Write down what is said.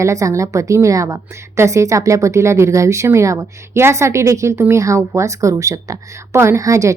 चांगला पती मिळावा, तसेच आपल्या पतीला दीर्घायुष्य मिळावं, यासाठी देखील तुम्ही हा उपवास करू शकता. पण हा ज्या